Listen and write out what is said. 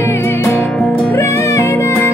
Rey de